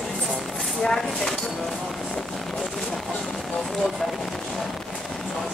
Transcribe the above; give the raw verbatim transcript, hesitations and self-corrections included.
Ja.